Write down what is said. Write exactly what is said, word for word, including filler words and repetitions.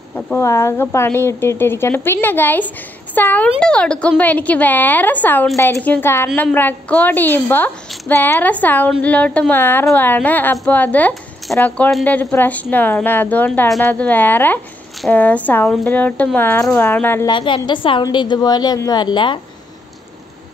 അപ്പോൾ ആകെ പണി കിട്ടിയിട്ടിരിക്കുകയാണ്. പിന്നെ ഗൈസ്, സൗണ്ട് കൊടുക്കുമ്പോൾ എനിക്ക് വേറെ സൗണ്ടായിരിക്കും, കാരണം റെക്കോർഡ് ചെയ്യുമ്പോൾ വേറെ സൗണ്ടിലോട്ട് മാറുവാണ്. അപ്പോൾ അത് റെക്കോർഡിന്റെ ഒരു പ്രശ്നമാണ്, അതുകൊണ്ടാണ് അത് വേറെ സൗണ്ടിലോട്ട് മാറുവാണ്, അല്ലാതെ എന്റെ സൗണ്ട് ഇതുപോലെയൊന്നുമല്ല.